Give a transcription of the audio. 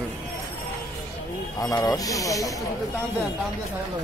আনারস।